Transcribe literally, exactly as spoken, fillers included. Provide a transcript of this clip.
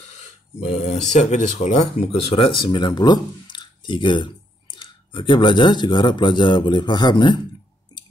Siap kerja sekolah, muka surat sembilan puluh tiga. Okey, pelajar, cikgu harap pelajar boleh faham ya.